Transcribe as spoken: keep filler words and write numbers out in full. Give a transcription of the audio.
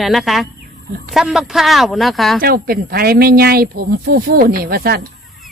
นะคะ ซ้ำบักพร้าวนะคะ เจ้าเป็นไผแม่ใหญ่ผมฟู่ฟู่นี่ว่าซั่น